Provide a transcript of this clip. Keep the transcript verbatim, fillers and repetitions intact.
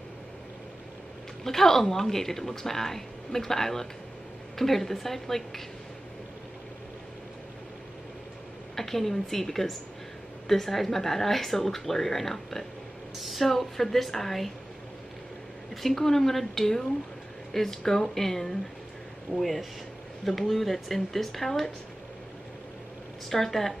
Look how elongated it looks my eye. It makes my eye look compared to this side. Like, I can't even see because this eye is my bad eye, so it looks blurry right now. But so for this eye, I think what I'm gonna do is go in with the blue that's in this palette, start that.